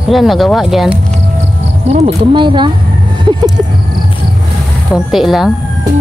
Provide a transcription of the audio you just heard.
Wala nagawa dyan. Mura magamay ra. Konti lang.